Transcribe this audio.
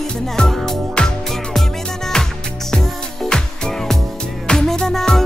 The night. Give me the night. Give me the night.